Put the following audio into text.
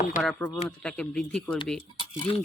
করার প্রবণতাটাকে বৃদ্ধি করবে। জিঙ্ক।